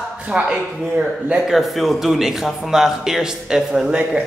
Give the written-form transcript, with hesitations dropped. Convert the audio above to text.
Ga ik weer lekker veel doen. Ik ga vandaag eerst even lekker